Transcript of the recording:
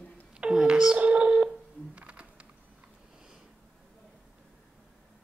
Майлаш.